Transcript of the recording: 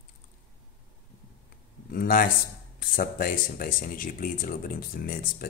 Nice sub bass and bass energy, bleeds a little bit into the mids, but